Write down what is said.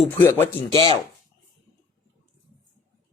เผือกวัดกิ่งแก้ว